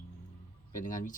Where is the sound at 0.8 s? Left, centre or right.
Left.